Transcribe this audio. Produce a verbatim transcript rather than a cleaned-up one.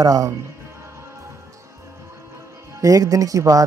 राम। एक दिन की बात।